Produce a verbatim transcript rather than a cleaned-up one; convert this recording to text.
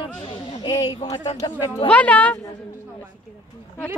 Et ils vont attendre après toi. Voilà.